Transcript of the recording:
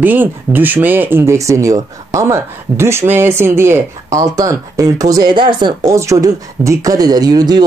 Beyin düşmeye indeksleniyor. Ama düşmeyesin diye alttan empoze edersen o çocuk dikkat eder. Yürüdüğü